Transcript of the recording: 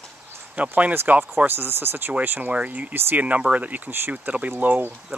You know, playing this golf course, is this a situation where you see a number that you can shoot that'll be low,